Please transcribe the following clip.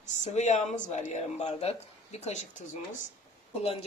Sıvı yağımız var yarım bardak. Bir kaşık tuzumuz. Kullanacağım.